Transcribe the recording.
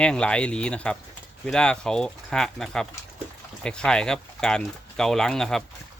งหลายอีหลีนะครับ เวลาเขาหะนะครับ คล้ายๆครับการเกาหลังนะครับ